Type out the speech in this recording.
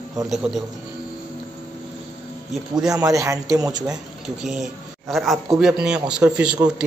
और देखो देखो ये पूरे हमारे हैंड टेम हो चुके हैं, क्योंकि अगर आपको भी अपने ऑस्कर फिश को।